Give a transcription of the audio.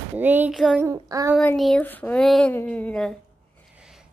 We going our new friend.